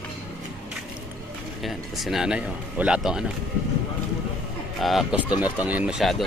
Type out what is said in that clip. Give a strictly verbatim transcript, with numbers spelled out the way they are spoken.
Ayan, ito si nanay, oh. Wala tong ano. Ah, customer to ngayon masyado.